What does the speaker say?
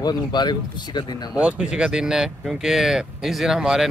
बहुत मुबारक, खुशी का दिन है। बहुत खुशी का दिन है क्योंकि इस दिन हमारे।